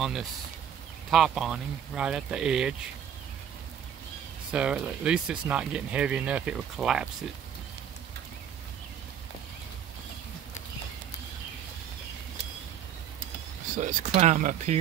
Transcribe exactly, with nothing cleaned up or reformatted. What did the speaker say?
On this top awning right at the edge. So at least it's not getting heavy enough it will collapse it. So let's climb up here.